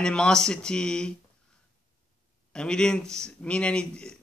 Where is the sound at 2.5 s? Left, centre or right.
Centre.